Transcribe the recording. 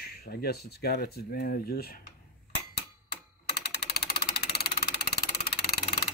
I guess it's got its advantages.